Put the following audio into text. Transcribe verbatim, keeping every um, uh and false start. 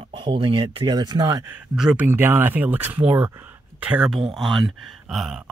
holding it together. It's not drooping down. I think it looks more terrible on uh,